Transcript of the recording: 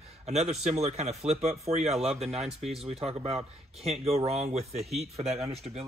Another similar kind of flip up for you. I love the 9 speeds as we talk about. Can't go wrong with the heat for that understability.